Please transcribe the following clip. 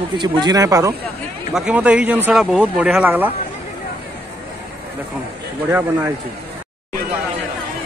କିଛି ବୁଝି ନାଇଁ ପାରୁ। ବାକି ମତେ ଏଇ ଜିନିଷଟା ବହୁତ ବଢ଼ିଆ ଲାଗଲା। ଦେଖୁନ୍, ବଢ଼ିଆ ବନା ହେଇଛି।